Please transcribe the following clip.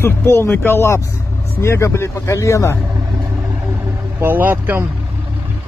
Тут полный коллапс. Снега, блядь, по колено. Палаткам.